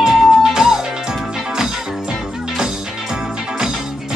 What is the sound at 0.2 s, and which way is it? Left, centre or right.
Music, centre.